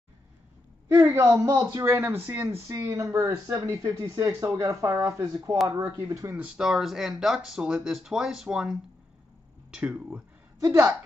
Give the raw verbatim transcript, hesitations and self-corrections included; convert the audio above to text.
Here we go, multi-random C N C number seventy fifty-six. All we gotta fire off is a quad rookie between the Stars and Ducks. So we'll hit this twice. One, two. The Ducks.